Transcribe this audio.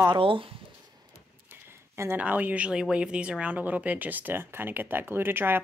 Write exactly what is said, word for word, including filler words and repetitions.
Bottle. And then I'll usually wave these around a little bit just to kind of get that glue to dry up.